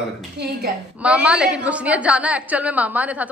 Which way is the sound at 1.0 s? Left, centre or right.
Centre.